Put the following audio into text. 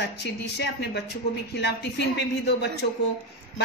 अच्छी डिश है, अपने बच्चों को भी खिलाओ, टिफिन पे भी दो बच्चों को।